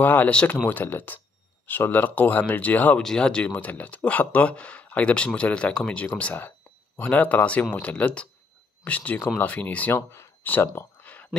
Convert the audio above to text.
على شكل مثلث، شغل رقوها من الجهة وجهه تجي مثلث، وحطوه هكذا باش المثلث تاعكم يجيكم ساهل. وهنا طراسيو مثلث باش تجيكم la finition شابه.